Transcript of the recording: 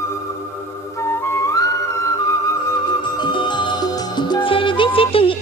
ᱥᱟᱹᱨᱫᱤ ᱥᱤᱛᱩᱝ।